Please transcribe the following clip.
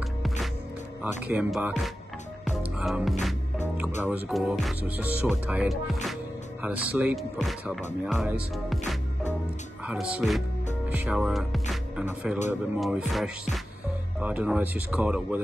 I came back a couple of hours ago because I was just so tired. Had a sleep, you can probably tell by my eyes. Had a sleep, a shower, and I feel a little bit more refreshed. But I don't know, it's just caught up with